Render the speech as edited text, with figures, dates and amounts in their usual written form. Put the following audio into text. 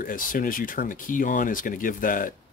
As soon as you turn the key on, it's going to give that